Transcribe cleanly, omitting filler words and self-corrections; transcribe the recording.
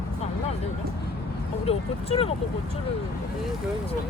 안 나는데 그냥? 아, 우리 고추를 먹고 고추를 그래서.